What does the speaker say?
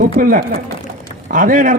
உப்பு இல்லை. அதே நேரத்தில்.